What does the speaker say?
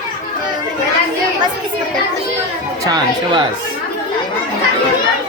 35 रुपये. छान, शबास.